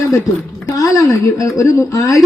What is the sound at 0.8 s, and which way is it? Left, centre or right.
A man's voice, left.